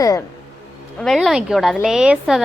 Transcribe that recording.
வெள்ளம் வைக்கக்கூடாது, லேசாக.